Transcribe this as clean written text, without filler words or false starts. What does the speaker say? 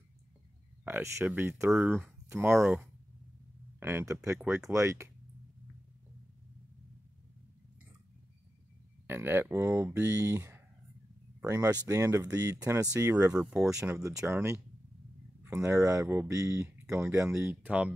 I should be through tomorrow and to Pickwick Lake. And that will be pretty much the end of the Tennessee River portion of the journey. From there I will be going down the Tom